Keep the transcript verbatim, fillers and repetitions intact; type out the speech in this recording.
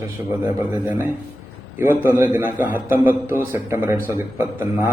ಶುಭೋದಯ ಬರೆದಿದ್ದೇನೆ. ಇವತ್ತು ಅಂದರೆ ದಿನಾಂಕ ಹತ್ತೊಂಬತ್ತು ಸೆಪ್ಟೆಂಬರ್ ಎರಡು ಸಾವಿರದ ಇಪ್ಪತ್ತ.